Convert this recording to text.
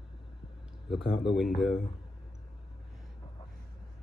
Look out the window.